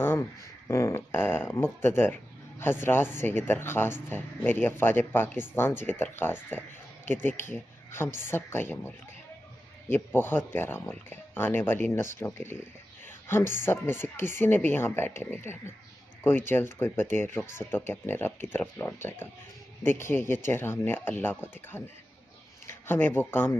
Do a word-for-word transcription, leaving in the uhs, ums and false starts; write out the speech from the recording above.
मुक्तदर हज़रात से ये दरख़्वास्त है, मेरी अफ़वाज पाकिस्तान से ये दरख़्वास्त है कि देखिए, हम सब का ये मुल्क है, ये बहुत प्यारा मुल्क है, आने वाली नस्लों के लिए है। हम सब में से किसी ने भी यहाँ बैठे नहीं रहना। कोई जल्द कोई बदेर रुखसत होकर अपने रब की तरफ लौट जाएगा। देखिए, ये चेहरा हमने अल्लाह को दिखाना है, हमें वो काम।